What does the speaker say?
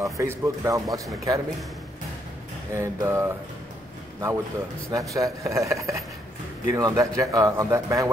Facebook, Bound Boxing Academy, and now with the Snapchat, getting on that bandwagon.